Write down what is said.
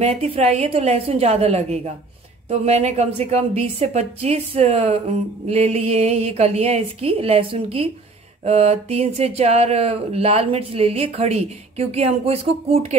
मेथी fry है तो लहसुन ज़्यादा लगेगा, तो मैंने कम से कम 20 से 25 ले लिए हैं ये कलियां इसकी लहसुन की। 3 से 4 लाल मिर्च ले लिए खड़ी, क्योंकि हमको इसको कूट के।